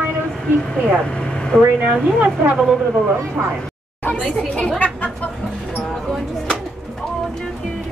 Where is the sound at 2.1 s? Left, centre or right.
Right.